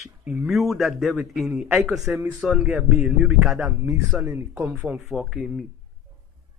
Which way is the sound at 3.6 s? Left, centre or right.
Centre.